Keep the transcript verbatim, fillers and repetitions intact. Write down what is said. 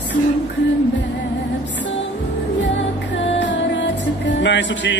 สวมเครื่องแบบสมยาข้าราชการ นายสุธี